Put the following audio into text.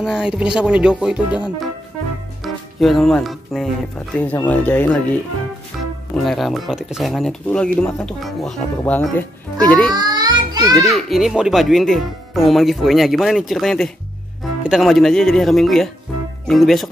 Nah, itu punya siapa? Punya Joko itu, jangan. Yo teman-teman, nih Fatih sama Jain lagi melihara merpati kesayangannya tuh lagi dimakan tuh. Wah, lapar banget ya. Jadi ini mau dimajuin tih pengumuman giveaway-nya. Gimana nih ceritanya tih? Kita akan majuin aja jadi hari Minggu ya. Minggu besok.